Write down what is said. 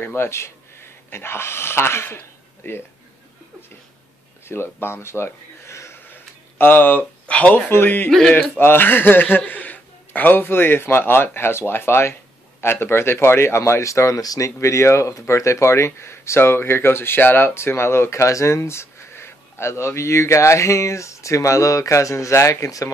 Much. And ha ha. Yeah. She looked bomb as fuck. Hopefully if my aunt has Wi-Fi at the birthday party, I might just throw in the sneak video of the birthday party. So here goes a shout out to my little cousins. I love you guys. To my little cousin Zach and to my